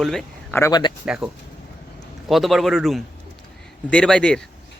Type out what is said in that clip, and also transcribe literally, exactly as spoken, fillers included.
বলবে। আর একবার দেখো কত বড় বড় রুম, দেড় বাই দেড়।